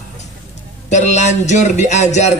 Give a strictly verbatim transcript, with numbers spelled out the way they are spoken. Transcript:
Terlanjur diajar.